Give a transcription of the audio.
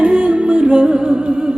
마음으로.